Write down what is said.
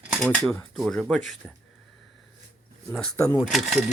Ось о, теж, бачите? На станочок собі.